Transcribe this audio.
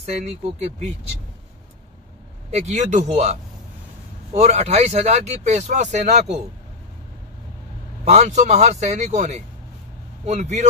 सैनिकों के बीच एक युद्ध हुआ और 28,000 की पेशवा सेना को 500 महार सैनिकों ने उन वीरों।